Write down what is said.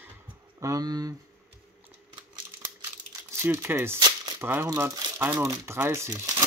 Sealed Case 331.